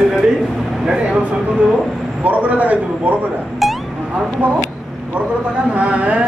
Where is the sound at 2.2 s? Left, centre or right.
Right.